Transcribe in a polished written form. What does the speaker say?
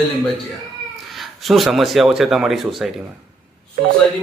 લિંબાચિયા. શું સમસ્યાઓ છે તમારી સોસાયટીમાં? સોસાયટી.